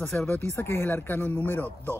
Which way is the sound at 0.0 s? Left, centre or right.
Centre.